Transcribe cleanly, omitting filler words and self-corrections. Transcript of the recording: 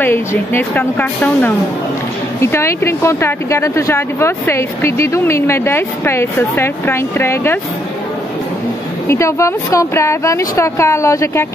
Nesse tá no cartão não. Então entre em contato e garanto já de vocês. Pedido mínimo é 10 peças, certo? Para entregas. Então vamos comprar, vamos estocar a loja que aqui.